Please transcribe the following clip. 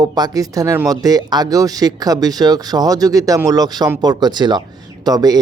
ও পাকিস্তানের মধ্যে আগেও শিক্ষা বিষয়ক সহযোগিতামূলক সম্পর্ক ছিল, তবে।